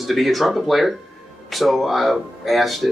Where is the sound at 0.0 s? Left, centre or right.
Centre.